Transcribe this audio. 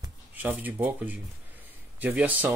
Chave de boca de aviação.